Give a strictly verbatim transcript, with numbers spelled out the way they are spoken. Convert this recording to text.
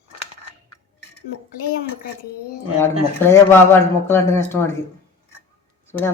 ముక్కలే అమ్మకది. వాడికి ముక్కలే బాబా, వాడికి ముక్కలు అంటే ఇష్టం వాడికి. చూడు.